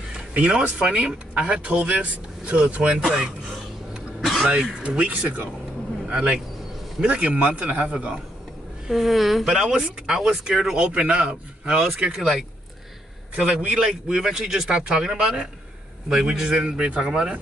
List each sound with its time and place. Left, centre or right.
0.3 s speech: right
4.2 s a sound: centre
4.5 s a man's voice: centre
8.8 s a man's voice: centre